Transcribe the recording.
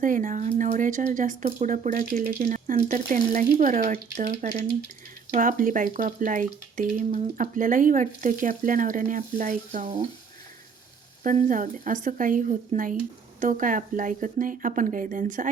आहे ना, नवऱ्याच्या जास्त पुढं पुढं केलं की नंतर त्यांनाही बरं वाटतं, कारण आपली बायको आपलं ऐकते. मग आपल्यालाही वाटतं की आपल्या नवऱ्याने आपलं ऐकावं. पण जाऊ दे, असं काही होत नाही. तो काय आपलं ऐकत नाही, आपण काय त्यांचं.